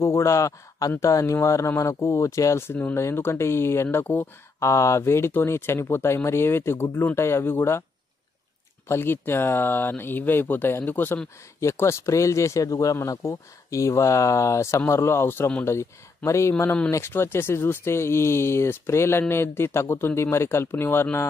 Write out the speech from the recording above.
కూడా అంత నివారణ మనకు చేయాల్సింది ఉండదు. ఎందుకంటే ఈ ఎండకు ఆ వేడితోని చనిపోతాయి. మరి ఏవైతే గుడ్లు ఉంటాయో అవి కూడా పలిగి ఇవి అయిపోతాయి. అందుకోసం ఎక్కువ స్ప్రేలు చేసేది కూడా మనకు ఈ సమ్మర్లో అవసరం ఉండదు. మరి మనం నెక్స్ట్ వచ్చేసి చూస్తే ఈ స్ప్రేలు అనేది తగ్గుతుంది. మరి కలుపు నివారణ.